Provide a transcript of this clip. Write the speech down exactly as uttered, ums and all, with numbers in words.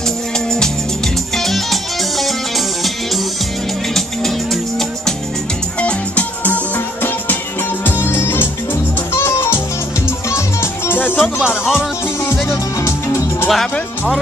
Yeah, talk about it. Hard on T V, nigga. What happened? Hard.